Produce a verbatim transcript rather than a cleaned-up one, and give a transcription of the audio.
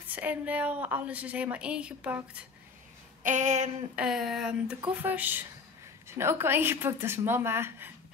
En wel, alles is helemaal ingepakt. En uh, de koffers zijn ook al ingepakt als mama.